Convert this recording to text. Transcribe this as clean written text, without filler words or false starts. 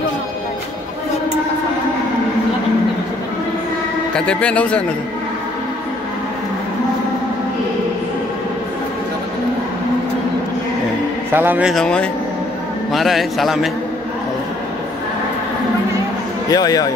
KTP nda usah, nda usah. Ya, salam ya samua ya. Marah ya, salam ya. Salam. Yo, yo, yo.